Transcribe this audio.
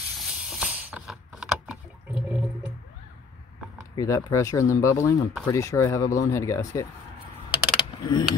Hear that pressure and then bubbling? I'm pretty sure I have a blown head gasket.